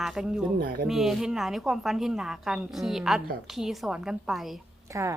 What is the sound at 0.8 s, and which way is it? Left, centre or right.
A woman's voice, centre.